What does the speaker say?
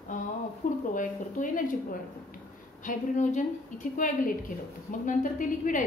Food provide करतो, energy provide करतो. फायब्रिनोजन इथे कोॲग्युलेट केलं होतं, मग नंतर ते लिक्विडाईज.